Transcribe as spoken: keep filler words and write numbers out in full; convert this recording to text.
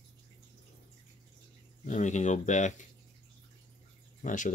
And we can go back. I'm not sure.